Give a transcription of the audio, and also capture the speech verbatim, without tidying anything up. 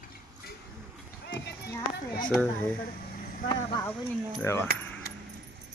असं हे. बघा भाऊ बहिणींनो. देवा.